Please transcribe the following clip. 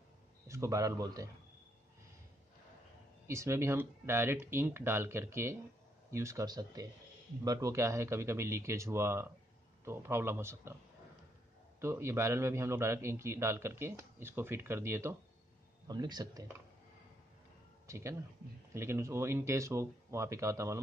इसको बैरल बोलते हैं। इसमें भी हम डायरेक्ट इंक डाल करके यूज़ कर सकते हैं, बट वो क्या है, कभी कभी लीकेज हुआ तो प्रॉब्लम हो सकता। तो ये बैरल में भी हम लोग डायरेक्ट इंक डाल करके इसको फिट कर दिए तो हम लिख सकते हैं, ठीक है ना। लेकिन वो इन केस वो वहाँ पे क्या होता है मालूम?